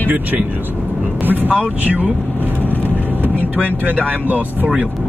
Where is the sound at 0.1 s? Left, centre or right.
Right.